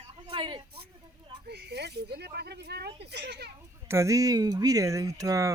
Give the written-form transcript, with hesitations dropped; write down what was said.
तो दी ઊભી રહે તો.